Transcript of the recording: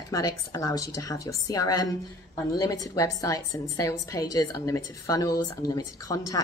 Checkmatics allows you to have your CRM, unlimited websites and sales pages, unlimited funnels, unlimited contacts.